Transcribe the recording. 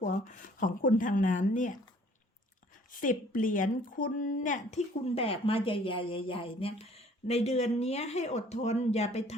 ของคุณทางนั้นเนี่ย10เหรียญคุณเนี่ยที่คุณแบกมาใหญ่ๆใหญ่ๆเนี่ย ในเดือนนี้ให้อดทนอย่าไป